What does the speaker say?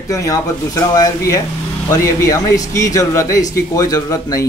तो यहाँ पर दूसरा वायर भी है और ये भी हमें इसकी ज़रूरत है, इसकी कोई ज़रूरत नहीं।